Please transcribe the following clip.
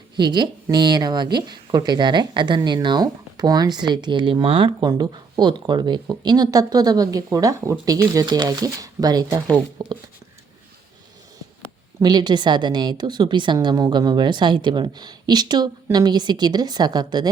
ಹೀಗೆ ನೇರವಾಗಿ ಕೊಟ್ಟಿದ್ದಾರೆ. ಅದನ್ನೇ ನಾವು ಪಾಯಿಂಟ್ಸ್ ರೀತಿಯಲ್ಲಿ ಮಾಡಿಕೊಂಡು ಓದ್ಕೊಳ್ಬೇಕು. ಇನ್ನು ತತ್ವದ ಬಗ್ಗೆ ಕೂಡ ಒಟ್ಟಿಗೆ ಜೊತೆಯಾಗಿ ಬರೀತಾ ಹೋಗ್ಬೋದು. ಮಿಲಿಟ್ರಿ ಸಾಧನೆ ಆಯಿತು, ಸೂಫಿ ಸಂಗಮ ಉಗಮ, ಸಾಹಿತ್ಯ, ಇಷ್ಟು ನಮಗೆ ಸಿಕ್ಕಿದರೆ ಸಾಕಾಗ್ತದೆ.